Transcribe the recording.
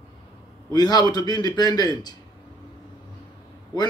We have to be independent. When